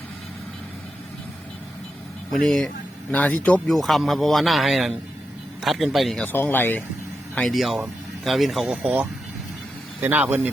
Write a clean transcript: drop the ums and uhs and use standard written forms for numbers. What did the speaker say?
มื้อนี้นาที่จบอยู่คำครับเพราะว่าหน้าให้นั้น ทัดกันไปนี่ก็2 ไร่ ให้เดียวครับแต่วินเขาก็ขอ แต่หน้าเพิ่นนี่